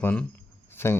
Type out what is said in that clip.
Seng.